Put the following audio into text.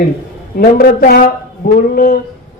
नम्रता, बोलणं.